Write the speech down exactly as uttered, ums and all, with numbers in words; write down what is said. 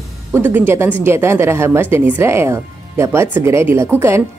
Untuk gencatan senjata antara Hamas dan Israel dapat segera dilakukan.